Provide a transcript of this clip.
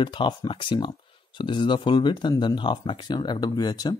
Width half maximum. So this is the full width and then half maximum FWHM.